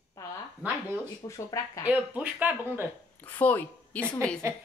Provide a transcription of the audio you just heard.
Pra lá. Mas Deus. E puxou pra cá. Eu puxo com a bunda. Foi, isso mesmo.